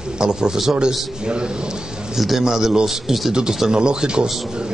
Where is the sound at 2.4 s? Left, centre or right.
Centre.